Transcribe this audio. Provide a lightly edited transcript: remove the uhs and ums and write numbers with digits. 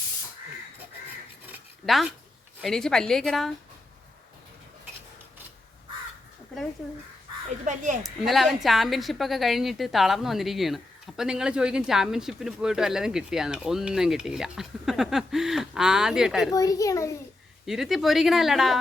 ഡാ, എണീച്ച് പല്ലേക്കടാ. ഇന്നലെ അവൻ ചാമ്പ്യൻഷിപ്പൊക്കെ കഴിഞ്ഞിട്ട് തളർന്നു വന്നിരിക്കുകയാണ്. അപ്പം നിങ്ങൾ ചോദിക്കും ചാമ്പ്യൻഷിപ്പിന് പോയിട്ട് വല്ലതും കിട്ടിയാന്ന്. ഒന്നും കിട്ടിയില്ല. ആദ്യമായിട്ടായിരുന്നു. ഇരുത്തി പൊരിക്കണല്ലടാ.